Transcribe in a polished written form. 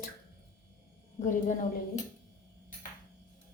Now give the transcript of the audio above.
घरी बनवलेली.